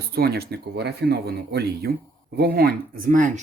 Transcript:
Соняшникову рафіновану олію. Вогонь зменшую.